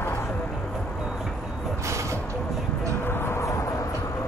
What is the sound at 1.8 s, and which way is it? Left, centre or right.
Vehicle, right.